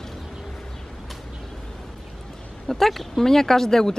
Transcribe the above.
Вот так у меня каждое утро.